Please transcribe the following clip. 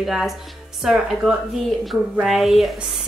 You guys, so I got the grey